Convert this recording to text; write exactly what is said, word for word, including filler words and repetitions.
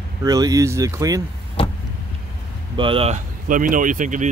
Really easy to clean. But uh, let me know what you think of these.